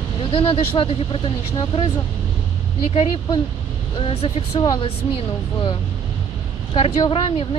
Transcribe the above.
Людина дійшла до гіпертонічного кризу. Лікарі зафіксували зміну в кардіограмі. В